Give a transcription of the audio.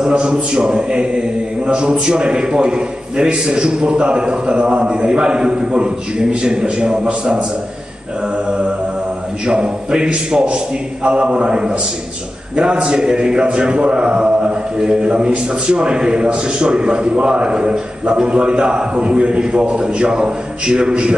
Una soluzione è una soluzione che poi deve essere supportata e portata avanti dai vari gruppi politici che mi sembra siano abbastanza diciamo, predisposti a lavorare in tal senso. Grazie e ringrazio ancora l'amministrazione e l'assessore in particolare per la puntualità con cui ogni volta, diciamo, ci velocità.